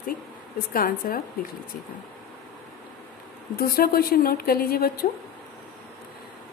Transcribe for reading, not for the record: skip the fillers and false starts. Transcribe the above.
ठीक, इसका आंसर आप लिख लीजिएगा। दूसरा क्वेश्चन नोट कर लीजिए बच्चों।